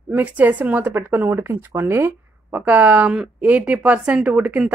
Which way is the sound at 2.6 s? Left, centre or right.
Centre.